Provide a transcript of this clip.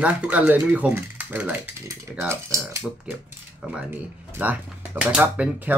นะทุกอันเลยไม่มีคมไม่เป็นไรนี่นะครับปุ๊บเก็บประมาณนี้นะต่อไปครับเป็นแค